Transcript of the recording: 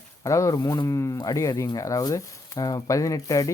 அதாவது ஒரு 3 அடி அதிகங்க. அதாவது 18 அடி.